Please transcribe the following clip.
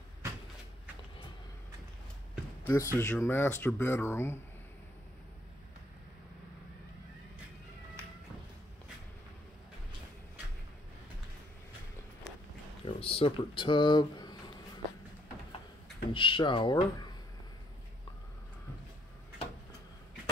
This is your master bedroom. You have a separate tub and shower.